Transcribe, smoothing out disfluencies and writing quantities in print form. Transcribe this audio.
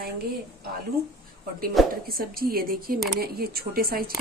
बनाएंगे आलू और टमाटर की सब्जी। ये देखिए मैंने ये छोटे साइज के।